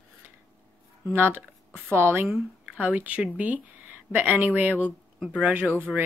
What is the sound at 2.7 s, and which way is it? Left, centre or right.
Speech, centre.